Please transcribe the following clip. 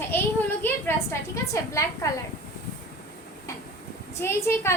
এই হলো গিয়ে ড্রেসটা, ঠিক আছে? Black colour. যেই যেই।